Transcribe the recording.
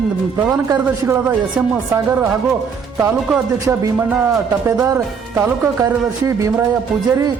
ಪ್ರಧಾನ ಕಾರ್ಯದರ್ಶಿಗಳಾದ SM Sagar ಹಾಗೂ ತಾಲೂಕು ಅಧ್ಯಕ್ಷ ಭೀಮಣ್ಣ ಟಪೇದಾರ್, ತಾಲೂಕು ಕಾರ್ಯದರ್ಶಿ ಭೀಮರಾಯ ಪೂಜಾರಿ.